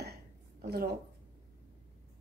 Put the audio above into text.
A little.